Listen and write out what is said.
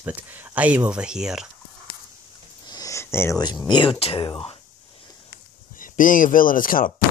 But I'm over here. Then it was Mewtwo. Being a villain is kind of